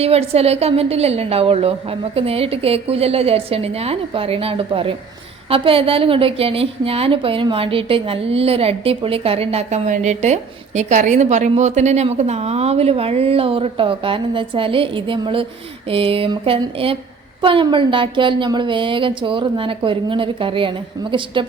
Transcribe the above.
പഠിച്ചാലും കമൻറ്റിലല്ലേ ഉണ്ടാവുള്ളൂ, നമുക്ക് നേരിട്ട് കേൾക്കൂലല്ലോ വിചാരിച്ചിട്ടുണ്ട് ഞാൻ പറയണാണ്ട് പറയും. അപ്പോൾ ഏതായാലും കൊണ്ട് നോക്കിയാണ്, ഞാനിപ്പോൾ അതിന് വേണ്ടിയിട്ട് നല്ലൊരു അടിപൊളി കറി ഉണ്ടാക്കാൻ വേണ്ടിയിട്ട്, ഈ കറി എന്ന് പറയുമ്പോൾ തന്നെ നമുക്ക് നാവിൽ വെള്ളം ഊറിട്ടോ. കാരണം എന്താ വെച്ചാൽ ഇത് നമ്മൾ നമുക്ക് എപ്പോൾ നമ്മൾ ഉണ്ടാക്കിയാലും നമ്മൾ വേഗം ചോറ് തിന്നാനൊക്കെ ഒരുങ്ങണൊരു കറിയാണ്. നമുക്ക്.